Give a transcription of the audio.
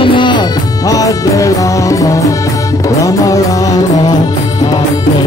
Rama, Hare Rama, Rama Rama, Hare.